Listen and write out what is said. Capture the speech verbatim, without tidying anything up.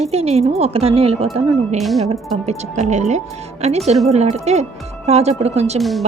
అయితే నేను ఒకదాన్నే వెళ్ళిపోతాను, నువ్వేం ఎవరికి పంపించక్కర్లేదులే అని సురుబుర్లాడితే రాజు అప్పుడు కొంచెం.